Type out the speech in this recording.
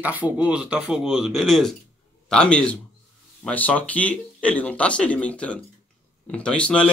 Tá fogoso, tá fogoso, beleza. Tá mesmo. Mas só que ele não tá se alimentando. Então isso não é